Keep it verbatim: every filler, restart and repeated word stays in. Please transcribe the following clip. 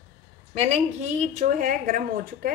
मैंने घी जो है गर्म हो चुका है।